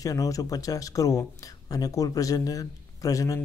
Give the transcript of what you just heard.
950 કરવો અને કુલ પ્રજનન.